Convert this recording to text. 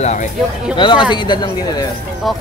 Lalaki. Pero Yung isa. Kasing edad lang din nila yun.